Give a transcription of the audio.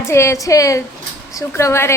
આજે છે શુક્રવારે.